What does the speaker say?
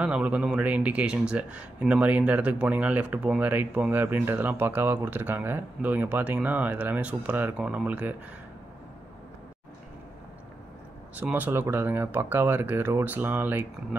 நம்மளுக்கு வந்து முன்னாடியே இண்டிகேஷன்ஸு, இந்த மாதிரி இந்த இடத்துக்கு போனீங்கன்னா லெஃப்ட் போங்க, ரைட் போங்க அப்படின்றதெல்லாம் பக்காவாக கொடுத்துருக்காங்க. இதோ இங்கே பார்த்தீங்கன்னா இதெல்லாமே சூப்பராக இருக்கும் நம்மளுக்கு. சும்மா சொல்லக்கூடாதுங்க, பக்காவாக இருக்குது ரோட்ஸ்லாம். லைக்.